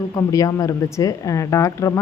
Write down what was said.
தூக்க முடியாமல் இருந்துச்சு. டாக்டரம்மா.